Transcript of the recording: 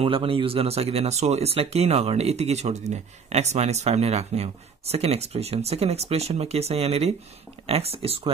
Formula पनि use गर्न सकिँदैन। सो यसलाई केही नगर्ने, यतिकै छोडिदिने, x minus 5 नै राख्ने हो। सेकेन्ड एक्सप्रेसनमा के छ यहाँनिर? X square.